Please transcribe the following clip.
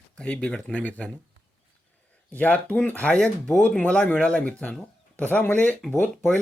काही बिघडत नाही मित्रांनो. यातून हा एक बोध मला मिळाला मित्रांनो. तसा मला बोध पहिला.